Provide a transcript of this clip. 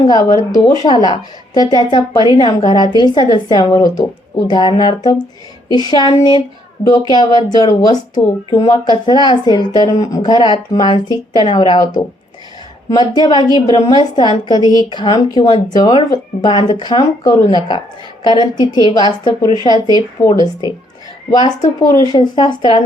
अंगावर दोष आला तर त्याचा परिणाम घरातील सदस्यांवर होतो. उदाहरणार्थ, ईशान्येत डोक्यावर जड वस्तू किंवा कचरा असेल तर घरात मानसिक तणाव राहतो. मध्यभागी ब्रह्मस्थान कधीही खांब किंवा जड बांधकाम करू नका, कारण तिथे वास्तुपुरुषाचे पोट असते. वास्तुपुरुष शास्त्रा.